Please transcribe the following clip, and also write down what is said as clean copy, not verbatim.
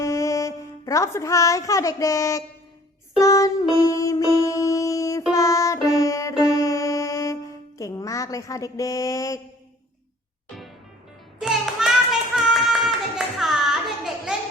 รอบสุดท้ายค่ะเด็กๆ ซอนมีมี ฟาเรเร เก่งมากเลยค่ะเด็กๆ เก่งมากเลยค่ะ เด็กๆค่ะ เด็กๆเล่น